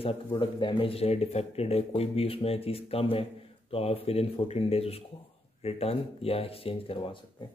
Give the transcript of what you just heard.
आपका product damage है, defected है, कोई भी उसमें चीज़ कम है, तो आप with in 14 days उसको रिटर्न या एक्सचेंज करवा सकते हैं।